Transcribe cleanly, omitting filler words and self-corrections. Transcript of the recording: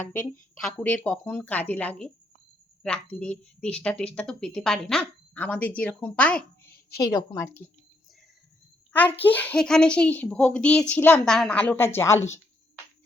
রাখবেন, ঠাকুরের কখন কাজে লাগে। রাত্রিরে তেষ্টা টেষ্টা তো পেতে পারে না, আমাদের যেরকম পায় সেই রকম আর কি। আর কি এখানে সেই ভোগ দিয়েছিলাম, দাঁড়ান আলোটা জ্বালি।